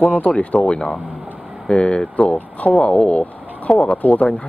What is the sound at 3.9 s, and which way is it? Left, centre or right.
Speech, left.